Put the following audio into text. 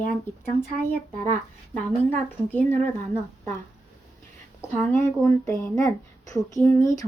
대한 입장 차이에 따라 남인과 북인으로 나누었다. 광해군 때에는 북인이.